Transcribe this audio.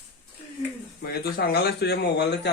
म्हणजे तू सांगायलास तुझ्या मोबाईलला.